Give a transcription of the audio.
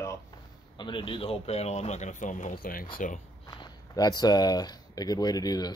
I'm gonna do the whole panel. I'm not gonna film the whole thing, so that's a good way to do this.